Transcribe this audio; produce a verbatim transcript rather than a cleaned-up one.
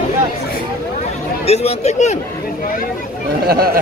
This one, take one.